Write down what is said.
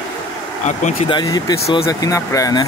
A quantidade de pessoas aqui na praia, né?